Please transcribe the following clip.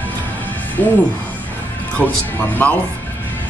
Ooh, coats my mouth.